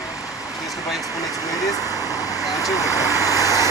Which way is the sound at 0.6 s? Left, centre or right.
Left.